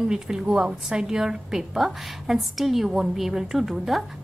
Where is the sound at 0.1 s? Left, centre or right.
Centre.